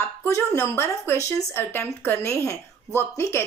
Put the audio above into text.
आपको जो number of questions attempt करने हैं वो अपनी।